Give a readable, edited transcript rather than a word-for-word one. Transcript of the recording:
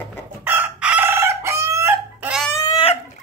(no speech)